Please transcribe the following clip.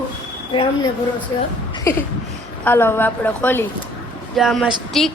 રામને ભરોસે. હાલો, હવે આપણે ખોલી. જો આમાં સ્ટીક.